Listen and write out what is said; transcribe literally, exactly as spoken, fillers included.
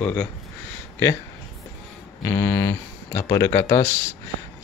Ke. Okay. Hmm, apa ada ke atas.